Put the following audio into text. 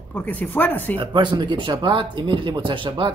Porque si fuera así, A person who keeps Shabbat immediately Motzei Shabbat.